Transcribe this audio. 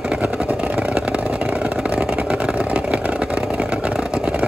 (no speech)